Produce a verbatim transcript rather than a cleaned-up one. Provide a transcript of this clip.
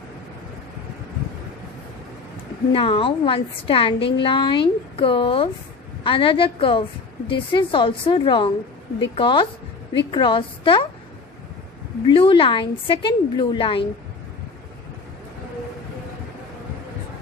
Now one standing line, curve, another curve. This is also wrong because we cross the blue line, second blue line.